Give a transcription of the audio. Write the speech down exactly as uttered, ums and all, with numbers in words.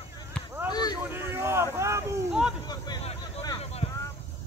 Vamos, Juninho, vamos!